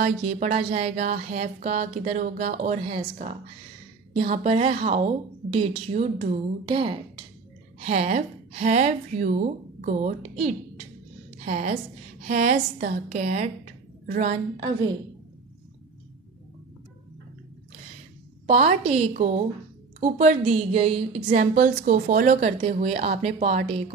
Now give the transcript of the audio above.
ये पढ़ा जाएगा, हैव का किधर होगा और हैज़ का। यहाँ पर है how did you do that, have, have you got it, has, has the cat run away. Part A को ऊपर दी गई एग्जाम्पल्स को फॉलो करते हुए आपने पार्ट ए को।